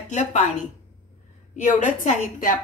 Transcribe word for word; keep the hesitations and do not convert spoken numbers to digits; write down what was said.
पाणी, एवढंच साहित्य.